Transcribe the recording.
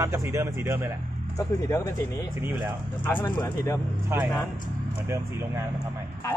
ทำจากสีเดิมเป็นสีเดิมเลยแหละ ก็คือสีเดิมก็เป็นสีนี้ สีนี้อยู่แล้ว เอาให้มันเหมือนสีเดิม ใช่ นั้น เหมือนเดิมสีโรงงานมาทำใหม่